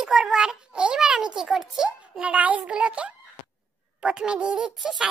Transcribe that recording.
করবো আর। এইবার আমি কি করছি না, রাইসগুলোকে প্রথমে দিয়ে দিচ্ছি।